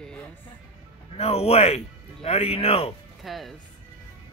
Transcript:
No way. How do you know? Cause.